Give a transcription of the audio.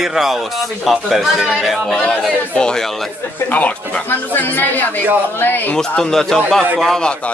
Tiraus appelsiinimehua laitettu pohjalle. Avaaks tätä? Mä sen 4 viikon leipää. Musta tuntuu, että se on pakko avata.